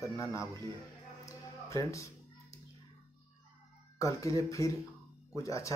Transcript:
करना ना भूलिए। फ्रेंड्स, कल के लिए फिर कुछ अच्छा।